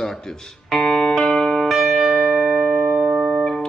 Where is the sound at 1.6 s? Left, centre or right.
Centre.